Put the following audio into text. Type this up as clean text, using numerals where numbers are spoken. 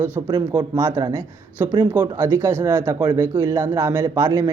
Supreme court ಮಾತ್ರನೇ. Supreme court ಅಧಿಕಾರ ತಗೊಳ್ಬೇಕು, ಇಲ್ಲಾಂದರೆ ಆಮೇಲೆ ಪಾರ್ಲಿಮೆಂಟ್.